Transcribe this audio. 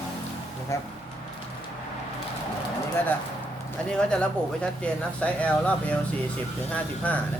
นะครับ อันนี้ก็จะระบุไว้ชัดเจนนะไซส์ L รอบ L 40ถึง55นะ